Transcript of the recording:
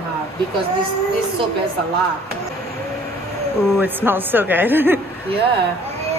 Because this soup is a lot. Ooh, it smells so good. Yeah.